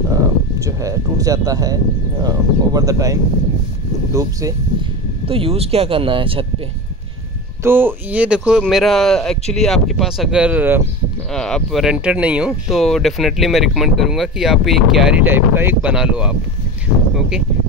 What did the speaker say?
जो है टूट जाता है over the time धूप से। तो यूज़ क्या करना है छत पे, तो ये देखो मेरा एक्चुअली आपके पास अगर आप रेंटेड नहीं हो तो डेफिनेटली मैं रिकमेंड करूँगा कि आप एक क्यारी टाइप का एक बना लो आप, ओके।